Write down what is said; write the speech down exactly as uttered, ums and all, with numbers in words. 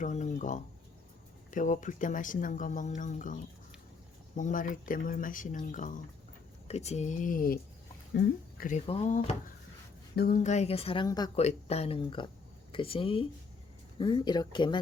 들어오는 거, 배고플 때 맛있는 거 먹는 거, 목마를 때 물 마시는 거, 그지? 응? 그리고 누군가에게 사랑받고 있다는 것, 그지? 응? 이렇게.